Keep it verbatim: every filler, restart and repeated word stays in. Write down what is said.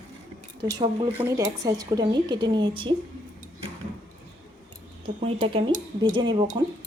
তো সবগুলো পনির এক সাইজ করে আমি কেটে নিয়েছি। তো পনিরটাকে আমি ভেজে নেব এখন।